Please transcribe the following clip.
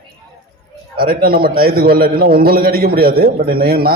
கரெக்டாக நம்ம டயத்துக்கு வரல அப்படின்னா உங்களுக்கு அடிக்க முடியாது. பட் நான்.